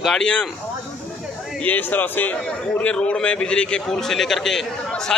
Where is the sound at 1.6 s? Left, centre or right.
Left.